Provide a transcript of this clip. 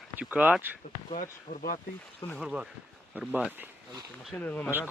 Тюкач. Тюкач, горбатий, що не горбатий. Горбатий. Але це машини номера.